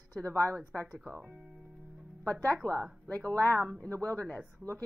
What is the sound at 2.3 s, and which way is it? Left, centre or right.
Speech, left.